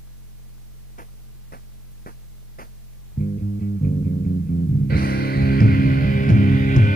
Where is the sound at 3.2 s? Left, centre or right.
Left.